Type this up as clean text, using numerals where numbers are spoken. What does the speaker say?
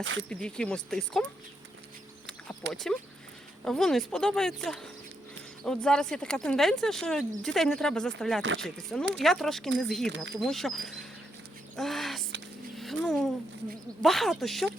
Під якимось тиском, а потім вони сподобаються. От зараз є така тенденція, що дітей не треба заставляти вчитися. Ну, я трошки не згідна, тому що ну, багато що.